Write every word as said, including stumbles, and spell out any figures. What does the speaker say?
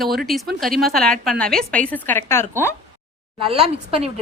ஒரு டீஸ்பூன் கறி மசாலா ஆட் பண்ணாவே ஸ்பைசஸ் கரெக்டாக இருக்கும். நல்லா மிக்ஸ் பண்ணி விட்டு.